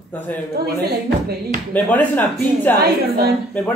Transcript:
No sé, me Todos dicen la misma película. Me pones una pizza. Iron Man. Me pones.